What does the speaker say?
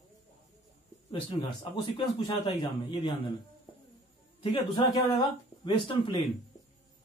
Western Ghats. आपको sequence पूछा जाता है एग्जाम में, ये ध्यान देना, ठीक है। दूसरा क्या हो जाएगा? Western plain.